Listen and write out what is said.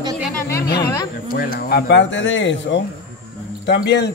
Que tiene anemia, ¿verdad? Aparte de eso, también.